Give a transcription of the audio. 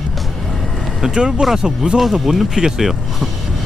쫄보라서 무서워서 못 눕히겠어요.